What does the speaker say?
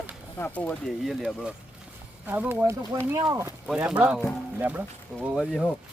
આપો હોય બેહીએ લેબડો. હા, હોય તો કોઈ નહીં આવો. લેબડો લેબડો. ઓવે બેહો.